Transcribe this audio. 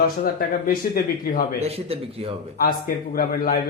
10,000 টাকা বেশিতে বিক্রি হবে। বেশিতে বিক্রি হবে। আজকের প্রোগ্রামের লাইভ।